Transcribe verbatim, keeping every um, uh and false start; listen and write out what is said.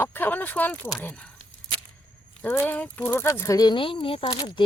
মানে সমান পড়ে না, তবে আমি পুরোটা ঝেড়ে নিই, নিয়ে তারপর।